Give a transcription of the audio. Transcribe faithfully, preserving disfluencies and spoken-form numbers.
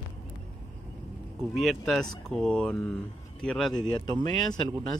Cubiertas con tierra de diatomeas, algunas.